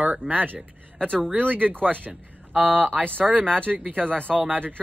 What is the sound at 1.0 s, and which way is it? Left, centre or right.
Speech, centre.